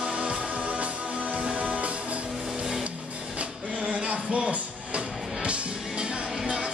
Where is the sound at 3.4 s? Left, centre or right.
Right.